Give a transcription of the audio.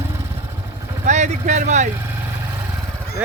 ভাই এদিক ফের ভাই।